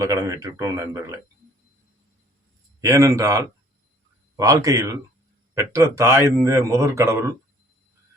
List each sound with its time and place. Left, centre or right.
0.0 s a man's voice: centre
2.8 s a man's voice: centre